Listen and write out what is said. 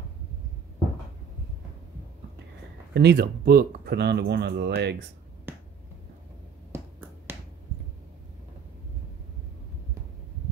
It needs a book put onto one of the legs.